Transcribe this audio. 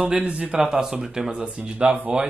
Deles de tratar sobre temas assim, de dar voz.